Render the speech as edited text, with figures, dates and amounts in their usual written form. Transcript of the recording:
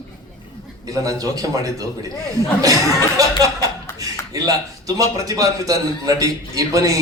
ಇಲ್ಲ, ನಾನು ಜೋಕೆ ಮಾಡಿದ್ದು ಬಿಡಿ. ಇಲ್ಲ, ತುಂಬಾ ಪ್ರತಿಭಾನ್ವಿತ ನಟಿ ಇಬ್ಬನಿ.